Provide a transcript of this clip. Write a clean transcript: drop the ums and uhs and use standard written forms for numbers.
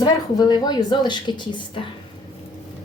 Зверху виливаю залишки тіста.